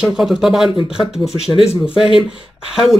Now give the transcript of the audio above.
خاطر طبعا انت خدت professionalism وفاهم. حاول.